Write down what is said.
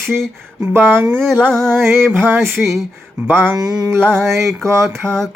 বাংলায় ভাসি, বাংলায় কথা।